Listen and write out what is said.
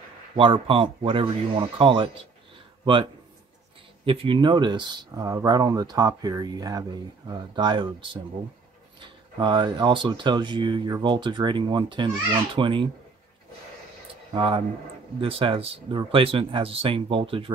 water pump, whatever you want to call it. But if you notice, right on the top here, you have a diode symbol. It also tells you your voltage rating 110 is 120. The replacement has the same voltage